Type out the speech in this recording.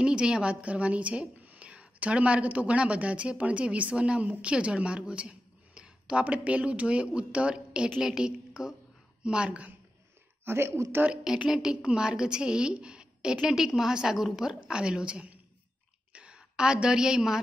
એની જ અહીંયા વાત કરવાની છે. જળમાર્ગ તો ઘણા બધા છે, પણ જે વિશ્વના મુખ્ય જળમાર્ગો છે, તો આપણે પેલું જોઈએ ઉત્તર એટલાન્ટિક માર્ગ. હવે ઉત્તર એટલાન્ટિક માર્ગ છે એ એટલાન્ટિક મહાસાગર ઉપર આવેલો છે. આ દરિયાઈ માર્ગ.